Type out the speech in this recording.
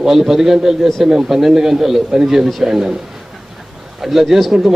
వాళ్ళు 10 గంటలు చేస్తే మేము 12 గంటలు పని చేయించాను నేను. అట్లా చేసుకుంటూ.